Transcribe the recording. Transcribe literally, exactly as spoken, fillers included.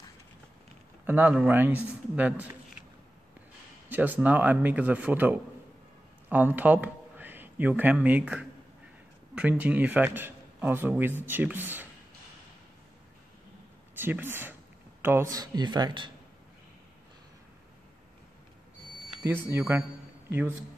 Another one is that just now I make the photo. On top, you can make printing effect also with chips, chips, dots effect. This you can use.